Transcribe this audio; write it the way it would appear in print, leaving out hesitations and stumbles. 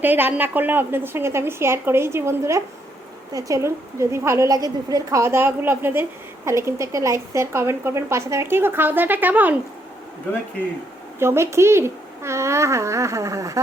এটাই রান্না করলাম, আপনাদের সঙ্গে তো আমি শেয়ার করেইছি বন্ধুরা। তা চলুন, যদি ভালো লাগে দুপুরের খাওয়া দাওয়াগুলো আপনাদের, তাহলে কিন্তু একটা like share comment করবেন, পাশে থাকবেন। কী গো, খাওয়া দাওয়াটা কেমন? জমে ক্ষীর। জমে ক্ষীর, আহা হা হা।